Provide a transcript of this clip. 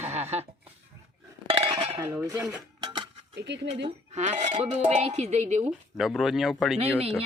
હા, હાલો, હવે છે ને. એક એક ને દેવું. હા, બબે બબે અહીંથી જ દઈ દેવું. ડબરો જ ન્યા ઉપાડી ગયો નહીં નહીં. હતો.